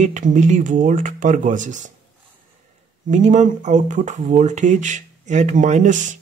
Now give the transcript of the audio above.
8 millivolt per gauges. Minimum output voltage at minus